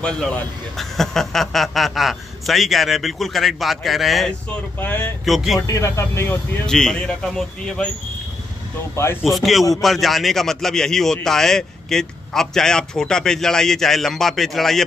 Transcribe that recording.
लड़ा लिए। सही कह रहे हैं, बिल्कुल करेक्ट बात कह रहे हैं। 2200 रुपए क्योंकि छोटी रकम नहीं होती है, बड़ी रकम होती है भाई। तो 2200 उसके ऊपर जाने का मतलब यही होता है कि आप चाहे आप छोटा पेज लड़ाइए चाहे लंबा पेज लड़ाइए।